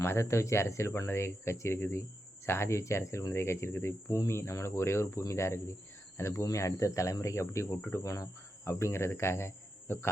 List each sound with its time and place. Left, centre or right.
0.0 s speech: left
5.3 s cricket: left
7.9 s speech: left